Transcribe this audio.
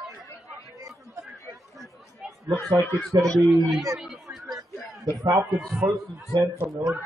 Looks like it's going to be the Falcons 1st and 10 from their own.